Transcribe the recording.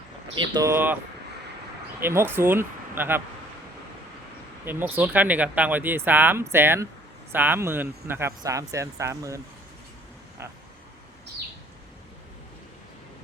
มีตัว M60 นะครับ M60 คันนี้ก็ตั้งไว้ที่330,000นะครับ330,000